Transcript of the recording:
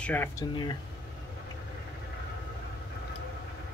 Shaft in there.